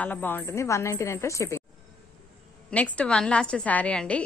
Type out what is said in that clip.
చాలా బాగుంటుంది. 199 plus shipping. Next one last sari అండి.